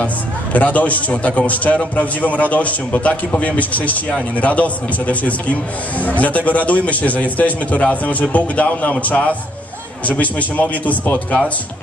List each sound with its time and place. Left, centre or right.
0.0 s a man's voice: left
10.5 s a man's voice: left